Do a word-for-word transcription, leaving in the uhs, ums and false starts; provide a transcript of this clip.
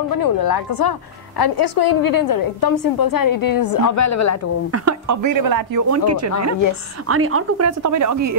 पनि हुन लागेको छ एन्ड यसको इन्ग्रिडियन्ट्सहरू एकदम सिम्पल छ and it is available at home. Available at your own kitchen, होइन? Yes. अनि अर्को कुरा चाहिँ तपाईँले अघि।